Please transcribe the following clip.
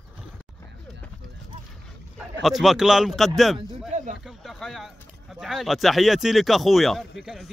تبارك الله المقدم، تحياتي لك أخويا.